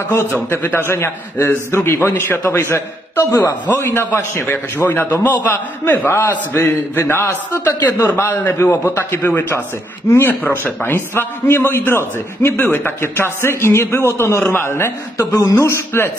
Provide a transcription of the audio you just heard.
Łagodzą te wydarzenia z II wojny światowej, że to była wojna właśnie, jakaś wojna domowa, my was, wy nas, to takie normalne było, bo takie były czasy. Nie, proszę państwa, nie moi drodzy, nie były takie czasy i nie było to normalne, to był nóż w plecy.